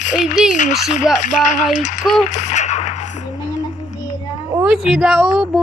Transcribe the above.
Ay, di, masira bahay ko. Hindi man niya masisira. Oh, sira oh.